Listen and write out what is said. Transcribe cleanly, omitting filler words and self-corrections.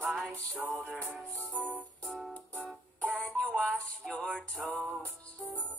My shoulders. Can you wash your toes?